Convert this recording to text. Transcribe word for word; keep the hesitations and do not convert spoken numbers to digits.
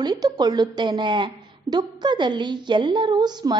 ಕುಳಿತುಕೊಳ್ಳುತ್ತೇನೆ. ದುಃಖದಲ್ಲಿ ಎಲ್ಲರೂ ಸ್ಮರ.